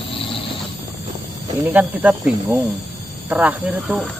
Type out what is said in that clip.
Ini kan kita bingung. Terakhir itu.